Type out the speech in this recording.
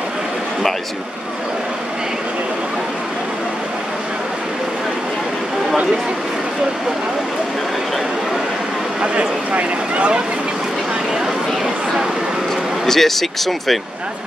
Amazing. Is it a 6 something?